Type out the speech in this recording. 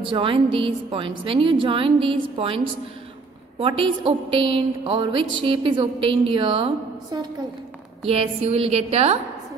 Join these points. When you join these points, what is obtained or which shape is obtained here? Circle. Yes, you will get a